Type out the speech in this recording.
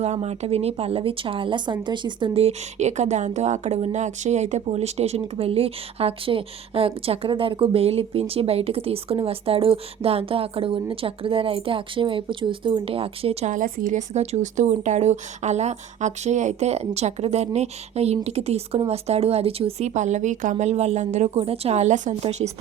ఆ మాట విని పల్లవి చాలా సంతోషిస్తుంది. ఇక దాంతో అక్కడ ఉన్న అక్షయ్ అయితే పోలీస్ స్టేషన్కి వెళ్ళి అక్షయ్ చక్రధర్కు బెయిల్ ఇప్పించి బయటకు తీసుకుని వస్తాడు. దాంతో అక్కడ ఉన్న చక్రధర్ అయితే అక్షయ్ వైపు చూస్తూ ఉంటే అక్షయ్ చాలా సీరియస్గా చూస్తూ ఉంటాడు. అలా అక్షయ్ అయితే చక్రధర్ని ఇంటికి తీసుకుని వస్తాడు. అది చూసి పల్లవి, కమల్ వాళ్ళందరూ కూడా చాలా సంతోషిస్తారు.